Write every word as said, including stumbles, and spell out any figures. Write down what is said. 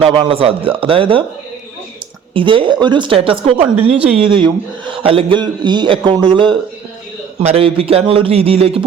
ഉണ്ടാവാനുള്ള സാധ്യത. അതായത് ഇതേ ഒരു സ്റ്റാറ്റസ് കോ കണ്ടിന്യൂ ചെയ്യുകയും അല്ലെങ്കിൽ ഈ അക്കൗണ്ടുകൾ മരവിപ്പിക്കാനുള്ള ഒരു രീതിയിലേക്ക്.